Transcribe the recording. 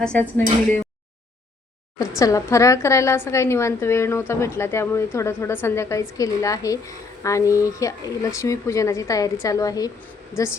अशाच नवीन व्हिडिओ. तर चला, फराळ करायला असं काही निवांत वेळ नव्हता भेटला, त्यामुळे थोडं थोडं संध्याकाळीच केलेलं आहे. आणि ह्या लक्ष्मीपूजनाची तयारी चालू आहे. जशी.